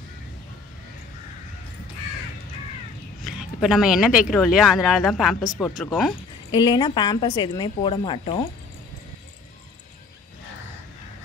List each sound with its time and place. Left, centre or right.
3.6 s speech: centre
6.5 s a woman's voice: centre